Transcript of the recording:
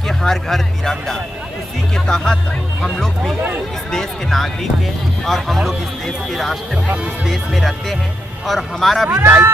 कि हर घर तिरंगा, उसी के तहत हम लोग भी इस देश के नागरिक हैं और हम लोग इस देश के राष्ट्र, इस देश में रहते हैं और हमारा भी दायित्व।